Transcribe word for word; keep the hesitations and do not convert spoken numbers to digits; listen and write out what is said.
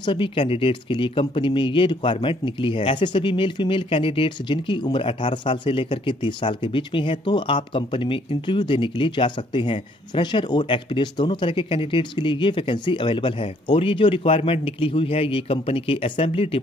सभी कैंडिडेट्स के लिए कंपनी में ये रिक्वायरमेंट निकली है। ऐसे सभी male female candidates जिनकी उम्र अठारह साल से लेकर के तीस साल के बीच में है तो आप कंपनी में इंटरव्यू देने के लिए जा सकते हैं। फ्रेशर और एक्सपीरियंस दोनों तरह के कैंडिडेट्स के लिए ये वैकेंसी अवेलेबल है। और ये जो रिक्वायरमेंट निकली हुई है ये कंपनी के असेंबली।